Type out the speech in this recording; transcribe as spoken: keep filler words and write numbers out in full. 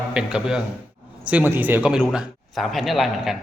เป็นกระเบื้อง ซึ่งบางทีเซลล์ก็ไม่รู้นะสามแผ่นเนี้ยลายเหมือนกัน